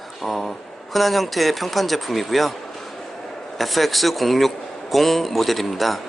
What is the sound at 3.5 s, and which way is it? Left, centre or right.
A man's voice, centre.